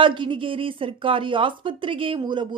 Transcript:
ಗಿಣಿಗೇರಿ ಸರ್ಕಾರಿ ಆಸ್ಪತ್ರೆಗೆ ಮೂಲಭೂತ.